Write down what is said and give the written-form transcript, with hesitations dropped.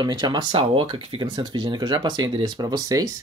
Somente a Massaoka, que fica no Santa Efigênia, que eu já passei o endereço para vocês.